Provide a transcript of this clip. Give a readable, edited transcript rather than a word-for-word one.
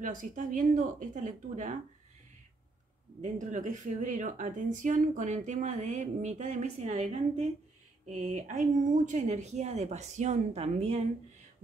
Si estás viendo esta lectura dentro de lo que es febrero, atención con el tema de mitad de mes en adelante. Hay mucha energía de pasión también.